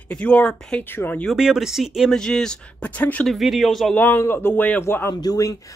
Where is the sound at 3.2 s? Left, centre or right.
Centre.